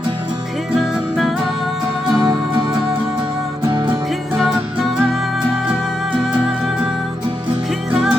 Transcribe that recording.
그런 나, 그런 나, 그런.